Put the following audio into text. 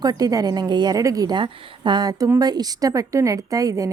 ಕೊಟ್ಟಿದ್ದಾರೆ ನನಗೆ ಎರಡು ಗಿಡ. ತುಂಬ ಇಷ್ಟಪಟ್ಟು ನೆಡ್ತಾ ಇದ್ದೇನೆ.